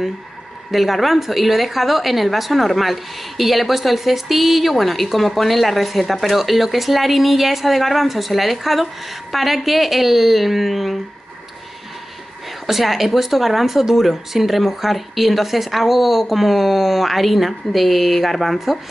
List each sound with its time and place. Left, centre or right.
0.7 s a woman's voice: centre
12.6 s a woman's voice: centre